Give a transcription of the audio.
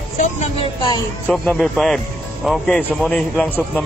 Soup number 5. Soup number 5. Okay, so mo ni lang soup number.